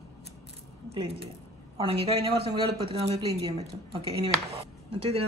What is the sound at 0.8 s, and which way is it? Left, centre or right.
Speech, centre.